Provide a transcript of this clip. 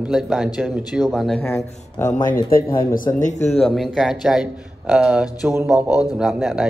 ភ្លេចបាទអញ្ជើញមកជាវបាទនៅហាង Magnetic ហើយម៉ាស៊ីននេះគឺមានការចែកជូនបងប្អូនសម្រាប់អ្នកដែល